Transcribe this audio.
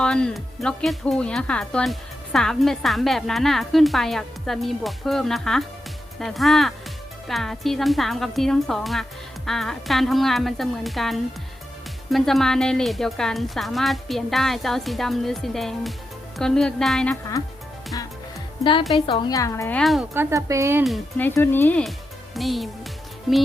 Rocket 2 อย่างเงี้ยค่ะ ตัว3 3แบบนั้นอ่ะขึ้นไปอ่ะจะมีบวกเพิ่มนะคะ แต่ถ้า T33กับ T32อ่ะการทำงานมันจะเหมือนกัน มันจะมาใน rate เดียวกัน สามารถเปลี่ยนได้จะเอาสีดำหรือสีแดงก็เลือกได้นะคะ ได้ไป 2 อย่างแล้วก็จะเป็นในชุดนี้ นี่ มี